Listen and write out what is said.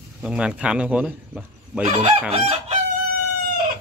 នឹងបានខាំហ្នឹងបងប្អូនណាបាទ3 4ខាំ។